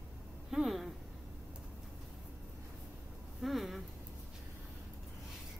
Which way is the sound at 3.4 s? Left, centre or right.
Centre.